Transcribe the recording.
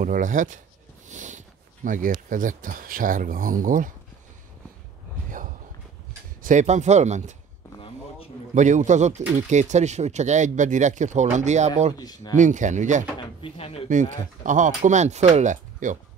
Lehet. Megérkezett a sárga angol. Jó. Szépen fölment? Vagy ő utazott kétszer is, csak egybe direkt jött Hollandiából? München, ugye? München. Aha, akkor ment föl le. Jó.